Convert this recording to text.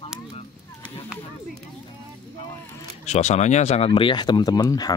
Suasananya sangat meriah teman-teman.